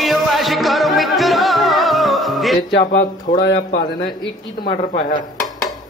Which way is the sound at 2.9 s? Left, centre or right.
Left.